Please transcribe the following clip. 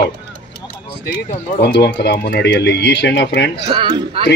ಒಂದು ಅಂಕದ ಮುನ್ನಡೆಯಲ್ಲಿ ಈಶಣ್ಣ ಫ್ರೆಂಡ್ಸ್.